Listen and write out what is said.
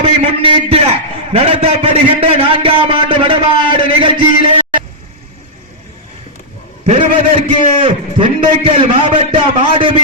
முன்னிட்டு நடத்தப்படுகின்ற 4ஆம் ஆண்டு வடமாடு நிகழ்ச்சியிலே பெறுவதற்கு திண்டுக்கல் மாவட்ட மாடு.